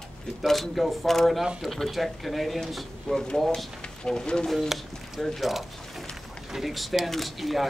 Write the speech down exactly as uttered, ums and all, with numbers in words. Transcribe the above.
It doesn't go far enough to protect Canadians who have lost or will lose their jobs. It extends E I.